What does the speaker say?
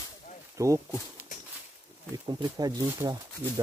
Toco. Meio complicadinho pra lidar.